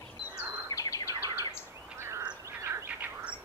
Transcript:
(no speech)